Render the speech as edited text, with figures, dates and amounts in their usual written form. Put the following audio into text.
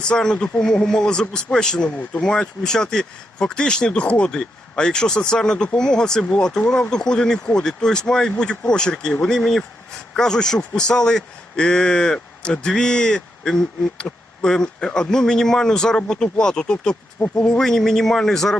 Соціальну допомогу малозабезпеченому, то мають включати фактичні доходи. А якщо соціальна допомога це була, то вона в доходи не входить. Тобто мають бути прочерки. Вони мені кажуть, що вписали одну мінімальну заробітну плату, тобто по половині мінімальної заробітної.